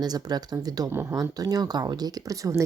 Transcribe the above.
За проектом відомого Антоніо Гауді, який працював не